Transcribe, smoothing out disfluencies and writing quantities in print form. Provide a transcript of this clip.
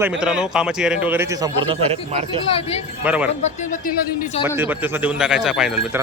मित्रांनो, कामाची गॅरंटी वगैरे ती संपूर्ण असणार आहेत मार्क. बरोबर. 32-32ला देऊन देऊ. 32-32ला देऊन टाकायचा फायनल मित्रांनो.